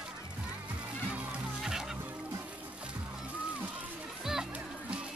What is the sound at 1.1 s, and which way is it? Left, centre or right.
Music, right.